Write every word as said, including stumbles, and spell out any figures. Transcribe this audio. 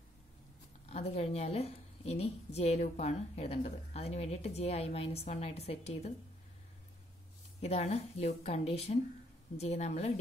അത് കഴിഞ്ഞാൽ ഇനി ജെ ലൂപ്പാണ് എഴുതേണ്ടത്. അതിന് വേണ്ടിയിട്ട് J I minus one ആയിട്ട് സെറ്റ് ചെയ്തു. ഇതാണ് loop condition. J നമ്മൾ.